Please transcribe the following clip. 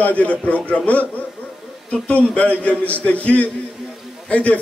Mücadele programı tutum belgemizdeki hedef.